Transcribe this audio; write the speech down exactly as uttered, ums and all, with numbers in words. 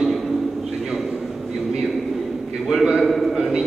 Señor, Dios mío, que vuelva al niño.